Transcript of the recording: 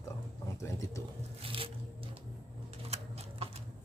Ito, pang 22.